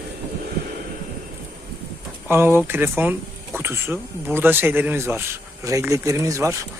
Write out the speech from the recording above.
Analog telefon kutusu. Burada şeylerimiz var. Regletlerimiz var.